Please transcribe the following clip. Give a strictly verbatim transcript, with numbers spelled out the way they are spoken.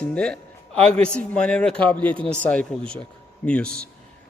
Agresif manevra kabiliyetine sahip olacak Mius.